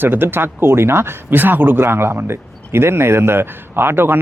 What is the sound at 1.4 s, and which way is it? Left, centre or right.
A man's voice, right.